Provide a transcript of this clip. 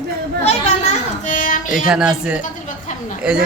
এখানে আছে এই যে।